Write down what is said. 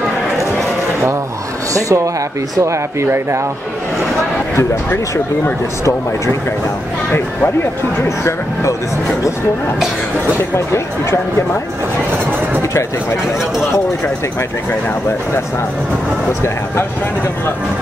Oh, so happy, so happy right now. Dude, I'm pretty sure Boomer just stole my drink right now. Hey, why do you have two drinks? Trevor? Oh, this is yours. What's going on? You take my drink? You trying to get mine? You try to take my drink. Totally try to take my drink right now, but that's not what's going to happen. I was trying to double up.